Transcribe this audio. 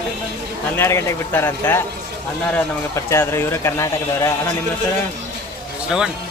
12 ಗಂಟೆಗೆ ಬಿಡ್ತಾರಂತೆ. ಅಣ್ಣಾರು ನಮಗೆ ಪರಿಚಯ ಆದ್ರು. ಇವರು ಕರ್ನಾಟಕದವ್ರೆ. ಅಣ್ಣ, ನಿಮ್ಮ ಹೆಸರು? ಶ್ರವಣ್.